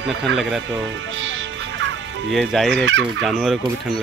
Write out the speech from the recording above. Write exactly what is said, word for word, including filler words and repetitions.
इतना ठंड लग रहा है तो ये जाहिर है कि जानवरों को भी ठंड।